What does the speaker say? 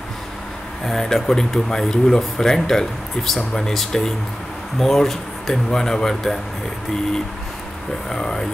And according to my rule of rental, if someone is staying more than 1 hour, then the